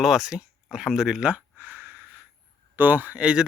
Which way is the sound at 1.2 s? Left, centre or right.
Right.